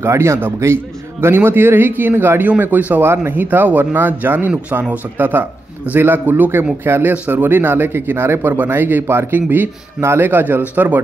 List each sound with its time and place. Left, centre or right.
0.0 s a man's voice: right